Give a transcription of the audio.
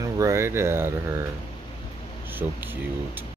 Right at her. So cute.